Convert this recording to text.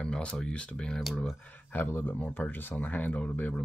I'm also used to being able to have a little bit more purchase on the handle to be able to